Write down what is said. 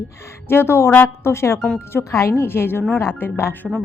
যেহেতু ওরা তো সেরকম কিছু খায়নি, সেই জন্য রাতের বাসনও।